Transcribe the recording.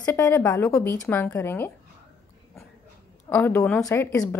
सबसे पहले बालों को बीच मांग करेंगे और दोनों साइड इस।